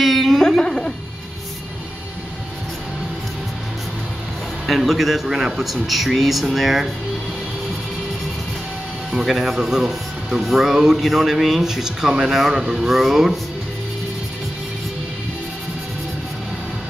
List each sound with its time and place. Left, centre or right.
0.0 s a sound: centre
4.6 s speech: centre
9.1 s speech: centre
9.4 s speech: centre